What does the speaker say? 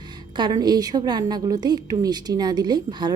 কারণ এইসব রান্নাগুলোতে একটু মিষ্টি না দিলে ভালো।